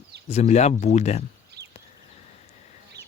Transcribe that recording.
Земля буде.